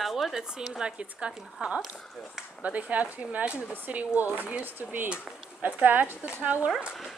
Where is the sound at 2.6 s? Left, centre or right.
Right.